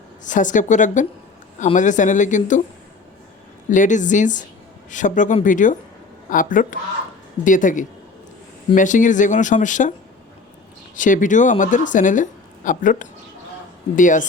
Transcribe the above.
Subscribe করে রাখবেন। আমাদের চ্যানেলে কিন্তু লেডিস জিন্স সব রকম ভিডিও আপলোড দিয়ে থাকি। মেশিনের যে কোনো সমস্যা সে ভিডিও আমাদের চ্যানেলে আপলোড দিয়ে আছে।